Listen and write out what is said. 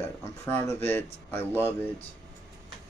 I'm proud of it. I love it.